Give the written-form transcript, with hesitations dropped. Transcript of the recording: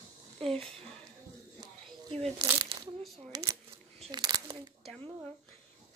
If you would like to win a slime, just comment down below.